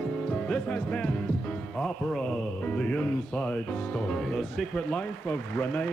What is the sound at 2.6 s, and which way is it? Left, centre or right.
Speech, left.